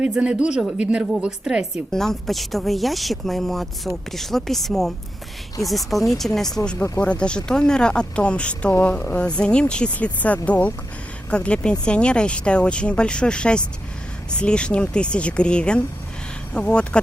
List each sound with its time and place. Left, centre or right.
0.0 s a woman's voice: centre
1.9 s speech: centre
7.0 s speech: centre